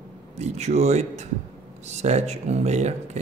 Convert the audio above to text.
28716, que é